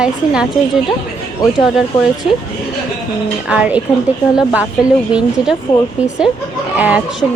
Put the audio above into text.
Spicy নাচো যেটা, ওইটা order করেছি। আর এখান থেকে হলো বাফেলো উইং যেটা 4 পিসের 100।